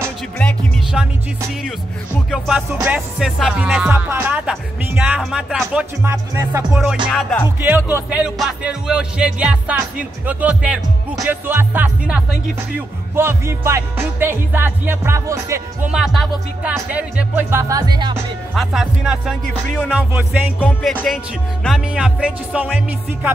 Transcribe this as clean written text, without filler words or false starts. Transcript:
De Black, me chame de Sirius, porque eu faço verso, cê sabe nessa parada. Minha arma travou, te mato nessa coronhada. Porque eu tô sério, parceiro, eu chego e assassino. Eu tô sério, porque sou assassino a sangue frio. Pode vir, pai, não tem risadinha pra você. Vou matar, vou ficar sério e depois vai fazer rap. Assassina sangue frio, não, você é incompetente. Na minha frente só um MC.